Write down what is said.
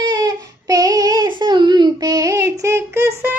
பேசும் பேச்சுக்கு.